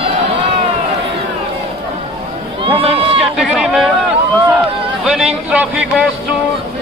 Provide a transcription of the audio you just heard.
Women's category में winning trophy goes to